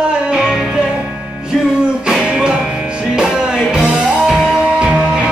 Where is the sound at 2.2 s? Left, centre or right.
Centre.